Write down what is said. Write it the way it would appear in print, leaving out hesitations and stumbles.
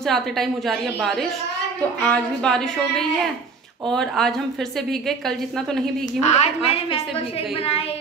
से आते टाइम हो जा रही है बारिश, तो आज भी बारिश हो गई है और आज हम फिर से भीग गए। कल जितना तो नहीं भीगी हूँ, आज मैंने फिर से भीग गई।